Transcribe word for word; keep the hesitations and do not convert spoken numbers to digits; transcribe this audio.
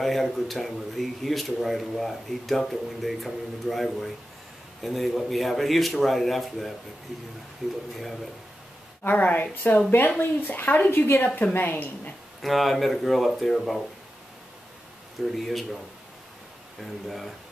I had a good time with it. He, he used to ride a lot. He dumped it one day coming in the driveway, and then he let me have it. He used to ride it after that, but he, uh, he let me have it. All right, so Bentley's, how did you get up to Maine? Uh, I met a girl up there about thirty years ago, and uh,